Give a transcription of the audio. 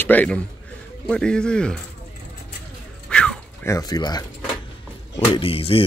Respect them. What these is? Whew, damn, Feli. What these is?